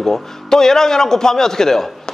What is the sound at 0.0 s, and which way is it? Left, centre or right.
A man's voice, centre.